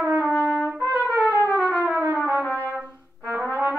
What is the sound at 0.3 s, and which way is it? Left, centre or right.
Trumpet, left.